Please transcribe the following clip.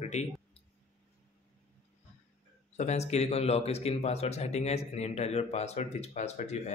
So friends, click on lock screen password setting guys and enter your password, which password you have.